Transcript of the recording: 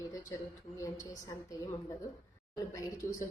ఏదో జరుగుతుంది అని చేసే అంత ఏం ఉండదు. వాళ్ళు బయట చూసే.